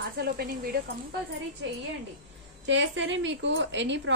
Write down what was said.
Parcel opening video compulsory చెయ్యండి, చేస్తేనే మీకు ఎనీ.